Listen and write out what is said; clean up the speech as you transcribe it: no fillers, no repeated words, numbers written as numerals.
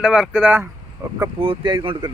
Work ഇതാ ഒക്കെ പൂർത്തിയായി കൊടുക്കുന്നുണ്ട്.